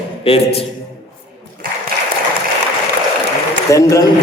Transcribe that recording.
Bertrand. Thendral.